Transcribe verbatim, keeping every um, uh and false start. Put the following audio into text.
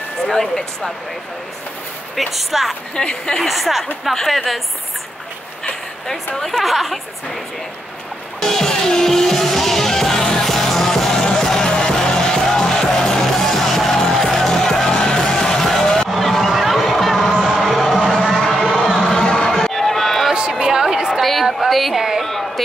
Skelly bitch slap away feathers. Bitch slap. Bitch slap with my feathers. They're so like monkeys, it's crazy. Oh, Shibuya, he just got they, up. They, Okay.